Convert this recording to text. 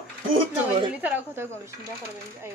Não, ele Puto, mano. literal cortou o Gomes. Não dá parabéns. Aí.